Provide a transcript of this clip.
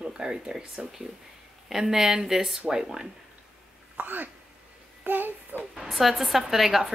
Little guy right there, so cute. And then this white one. So that's the stuff that I got for